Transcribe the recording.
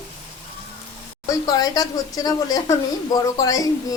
ওই কড়াইটা ধরছে না বলে আমি বড় কড়াই নিয়ে।